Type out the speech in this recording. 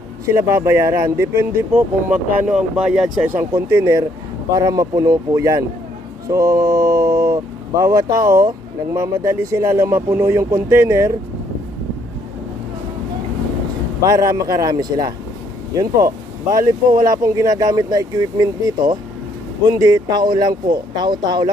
Sila babayaran. Depende po kung magkano ang bayad sa isang container para mapuno po yan. So, bawat tao, nagmamadali sila na mapuno yung container para makarami sila. Yun po. Bali po, wala pong ginagamit na equipment dito, kundi tao lang po. Tao-tao lang.